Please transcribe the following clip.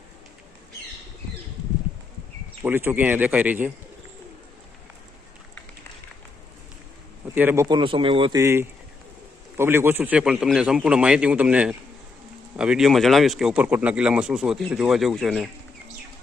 Police ચોકી અહીંયા દેખાઈ રહી છે. અત્યારે બપોરનો સમય હોવાથી પબ્લિક ઓછું છે, પણ તમને સંપૂર્ણ માહિતી હું તમને આ વિડીયોમાં જણાવીશ કે ઉપરકોટના કિલ્લામાં શું શું અત્યારે જોવા જેવું છે અને.